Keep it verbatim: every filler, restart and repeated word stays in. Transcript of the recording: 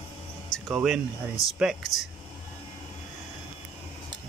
To go in and inspect.